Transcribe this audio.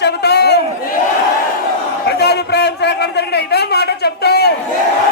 చెబుతాం. ప్రజాభిప్రాయం సేకరణ జరిగిన ఇదే మాట చెప్తాం.